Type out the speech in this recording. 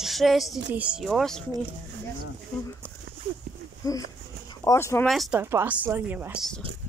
Šesti, ti si osmi. Osmo mesto je poslednje mesto.